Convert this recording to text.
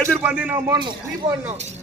எதிர்பந்தி நான் போடணும். நீ போடணும்.